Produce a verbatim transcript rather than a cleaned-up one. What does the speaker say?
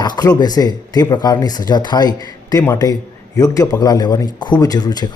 દાખલો બેસે તે પ્રકારની સજા થાય તે માટે યોગ્ય પગલાં લેવાની ખૂબ જરૂર છે.